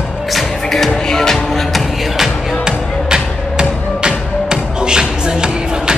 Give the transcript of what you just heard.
'Cause every girl here wanna be you. Oh, she's a diva.